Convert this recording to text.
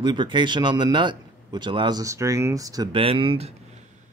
Lubrication on the nut, which allows the strings to bend.